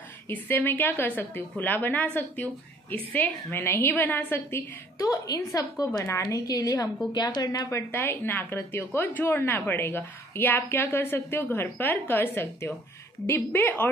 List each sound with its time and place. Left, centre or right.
0.3 s a woman's voice: left
7.1 s a woman's voice: left
7.7 s a woman's voice: left